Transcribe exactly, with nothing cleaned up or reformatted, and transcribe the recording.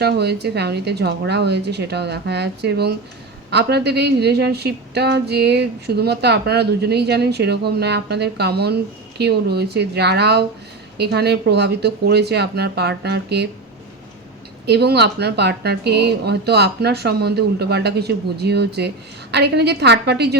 হয়েছে, ফ্যামিলিতে ঝগড়া হয়েছে, সেটাও দেখা যাচ্ছে। এবং আপনাদের এই রিলেশনশিপটা যে শুধুমাত্র আপনারা দুজনেই জানেন সেরকম নয়, আপনাদের কমন কেউ রয়েছে যারাও এখানে প্রভাবিত করেছে আপনার পার্টনারকে এবং আপনার পার্টনারকে হয়তো আপনার সম্বন্ধে উল্টোপাল্টা কিছু বুঝিয়েছে। আর এখানে যে থার্ড পার্টি।